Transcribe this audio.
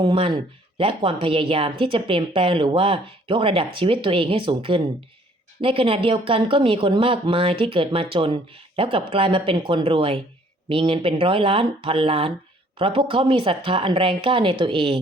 มุ่งมั่น และความพยายามที่จะเปลี่ยนแปลงหรือว่ายกระดับชีวิตตัวเองให้สูงขึ้น ในขณะเดียวกันก็มีคนมากมายที่เกิดมาจน แล้วกลับกลายมาเป็นคนรวย มีเงินเป็นร้อยล้านพันล้าน เพราะพวกเขามีศรัทธาอันแรงกล้าในตัวเอง